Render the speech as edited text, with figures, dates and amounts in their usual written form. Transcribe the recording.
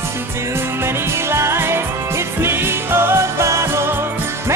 Too many lies, it's me or the bottle.